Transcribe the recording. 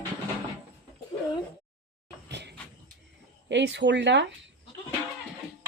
এই শোলটা।